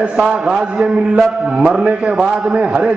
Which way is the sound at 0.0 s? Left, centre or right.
Centre.